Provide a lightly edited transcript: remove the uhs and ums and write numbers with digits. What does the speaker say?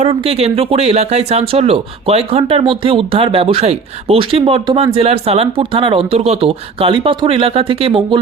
অপহরণকে কেন্দ্র করে এলাকায় চাঞ্চল্য। কয়েক ঘন্টার মধ্যে উদ্ধার ব্যবসায়ী। পশ্চিম বর্ধমান জেলার সালানপুর থানার অন্তর্গত কালীপাথর এলাকা থেকে মঙ্গলবার।